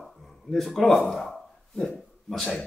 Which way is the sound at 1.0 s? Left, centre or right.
Centre.